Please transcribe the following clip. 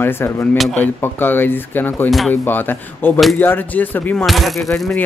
हमारे सर्वर में। गाइस पक्का गाइस इसका ना कोई ना कोई बात है। ओ भाई यार ये सभी मारने लगे गाइस मेरी।